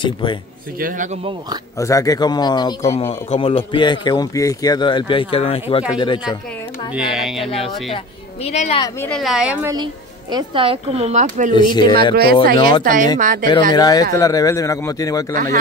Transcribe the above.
Sí, pues. Si quieres la compongo. O sea que es como los pies, que un pie izquierdo, el pie izquierdo no es igual que el derecho. Bien, el mío sí. Mírela, mírela, Emily. Esta es como más peludita y más gruesa y esta es más delgadita. Pero mira, esta es la rebelde, mira cómo tiene igual que la Nayeli.